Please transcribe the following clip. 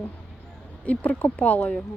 І прикопала його.